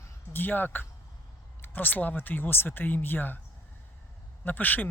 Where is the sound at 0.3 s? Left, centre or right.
Left.